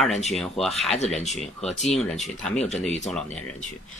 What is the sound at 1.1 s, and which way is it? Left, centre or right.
Speech, left.